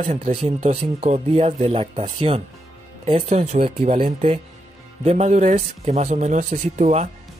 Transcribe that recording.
En 305 días de lactación. Esto en su equivalente de madurez, que más o menos se sitúa